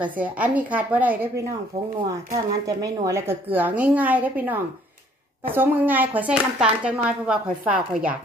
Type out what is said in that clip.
ก็เสีย อันนี้ขาดบ่ได้เด้อพี่น้อง ผงนัว ถ้างั้นจะไม่นัว แล้วก็เกลือ ง่ายๆ เด้อพี่น้อง ผสมง่ายๆ ข่อยใส่น้ำตาลจักหน่อย เพราะว่าข่อยฟ้าว ข่อยอยาก